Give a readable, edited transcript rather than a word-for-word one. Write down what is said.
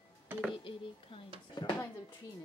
Any kinds of tree.